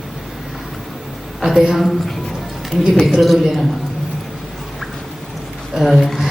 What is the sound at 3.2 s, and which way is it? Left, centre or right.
Speech, centre.